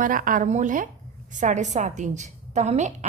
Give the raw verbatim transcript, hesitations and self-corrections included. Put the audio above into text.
हमारा आर्मोल है साढ़े सात इंच, तो हमें।